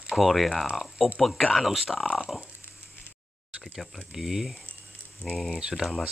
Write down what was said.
Korea, Oppa Gangnam Style. Sekejap lagi. Ni sudah masak.